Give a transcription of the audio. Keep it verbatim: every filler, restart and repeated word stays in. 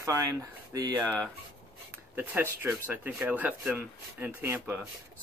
Find the uh, the test strips. I think I left them in Tampa.